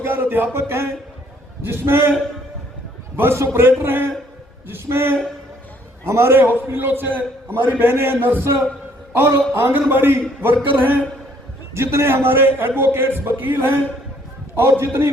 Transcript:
अध्यापक हैं, जिसमें बस ऑपरेटर हैं, जिसमें हमारे हॉस्पिटलों से हमारी बहनें हैं, नर्स और आंगनबाड़ी वर्कर हैं, जितने हमारे एडवोकेट्स वकील हैं और जितनी।